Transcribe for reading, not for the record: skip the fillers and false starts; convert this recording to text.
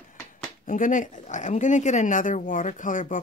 I'm gonna get another watercolor book.